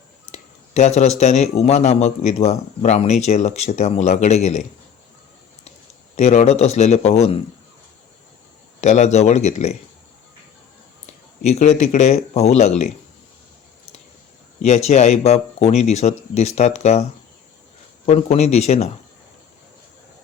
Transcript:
त्याच रस्त्याने उमा नामक विधवा ब्राह्मणीचे लक्ष त्या मुलाकडे गेले. ते रडत असलेले पाहून त्याला जवळ घेतले. इकडे तिकडे पाहू लागली. याचे आईबाप कोणी दिसतात का? पण कोणी दिसेना.